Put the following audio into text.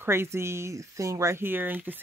crazy thing right here, and you can